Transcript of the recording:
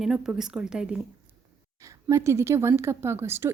ಉಪಯೋಗಿಸ್ಕೊಳ್ತಾ ಇದ್ದೀನಿ. ಮತ್ತು ಇದಕ್ಕೆ 1 ಕಪ್ ಆಗೋಷ್ಟು.